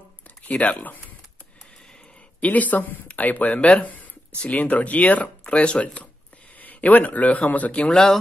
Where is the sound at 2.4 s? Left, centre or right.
Left.